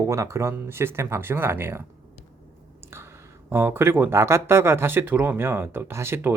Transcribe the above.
오거나 그런 시스템 방식은 아니에요. 그리고 나갔다가 다시 들어오면 또 다시 또